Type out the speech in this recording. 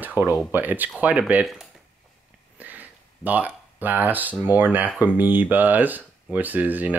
Total, but it's quite a bit. Not last more Narcomoebas, which is, you know,